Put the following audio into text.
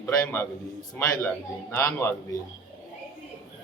ಇಬ್ರಾಹಿಂ ಆಗಲಿ, ಇಸ್ಮಾಯಿಲ್ ಆಗಲಿ, ನಾನು ಆಗಲಿ.